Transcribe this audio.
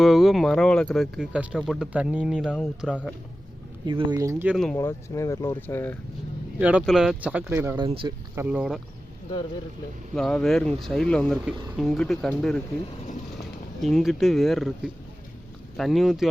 மரம் வளர்க்குறதுக்கு கஷ்டப்பட்டு தண்ணி நீலாம் ஊற்றுறாங்க. இது எங்கேருந்து முளைச்சுனே தெரியல. ஒரு இடத்துல சாக்கடையில் அடைஞ்சி கல்லோட. இந்த ஒரு வேர் இருக்குல்ல. இந்த வேர் இங்கிட்டு சைடில் வந்திருக்கு. இங்கிட்டு கண்டு இருக்குது, இங்கிட்டு வேர் இருக்குது. தண்ணி ஊற்றி.